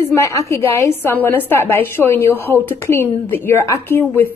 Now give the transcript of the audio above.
This is my ackee, guys. So I'm going to start by showing you how to clean your ackee with